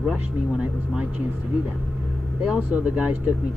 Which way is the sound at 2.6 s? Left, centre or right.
Right.